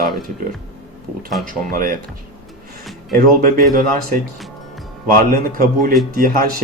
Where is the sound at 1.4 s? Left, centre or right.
Right.